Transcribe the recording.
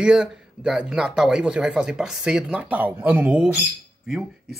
Dia de Natal aí você vai fazer pra ceia do Natal, Ano Novo, viu?